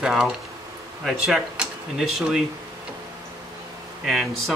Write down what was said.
Thou. I checked initially, and some